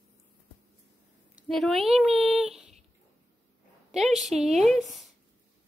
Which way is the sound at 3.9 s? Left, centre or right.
Centre.